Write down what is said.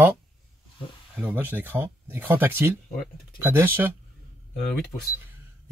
حلو برشا écran، écran tactile. Oui. قداش؟ 8 pouces.